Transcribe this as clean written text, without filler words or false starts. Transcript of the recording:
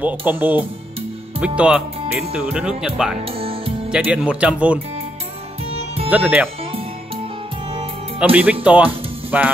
Bộ combo Victor đến từ đất nước Nhật Bản, chạy điện 100V, rất là đẹp. Âm ly Victor và.